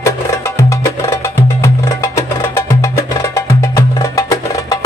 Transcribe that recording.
(no speech)